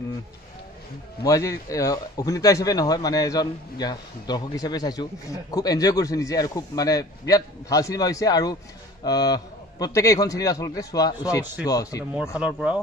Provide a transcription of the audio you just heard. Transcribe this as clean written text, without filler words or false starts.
মই আজি অভিনেতা হিচাপে নহয়, মানে এজন দৰ্শক হিচাপে চাইছোঁ। খুব এনজয় কৰিছোঁ নিজে আৰু খুব মানে বিৰাট ভাল চিনেমা হৈছে আৰু প্ৰত্যেকে এইখন চিনেমা আচলতে চোৱা উচিত, চোৱা উচিত। মোৰ ফালৰ পৰাও।